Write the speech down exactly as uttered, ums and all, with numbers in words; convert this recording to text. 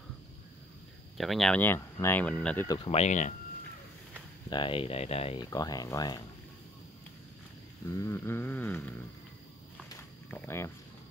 Chào cả nhà nha, nay mình tiếp tục thăm bẫy nha cả nhà. Đây đây đây, có hàng có hàng. Uhm, uhm. Một em.